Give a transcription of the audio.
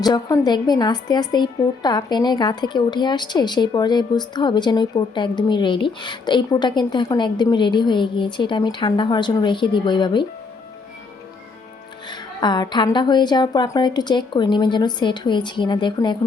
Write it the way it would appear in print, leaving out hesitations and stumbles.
যখন দেখবেন আস্তে আস্তে এই পুরটা প্যানের গা থেকে উঠে আসছে, সেই পর্যায়ে বুঝতে হবে যেন ওই পুরটা একদমই রেডি। তো এই পুরটা কিন্তু এখন একদমই রেডি হয়ে গিয়েছে। এটা আমি ঠান্ডা হওয়ার জন্য রেখে দিব এইভাবেই। আর ঠান্ডা হয়ে যাওয়ার পর আপনারা একটু চেক করে নেবেন যেন সেট হয়েছে কিনা। দেখুন এখন।